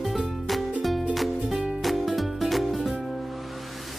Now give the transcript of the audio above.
(no speech)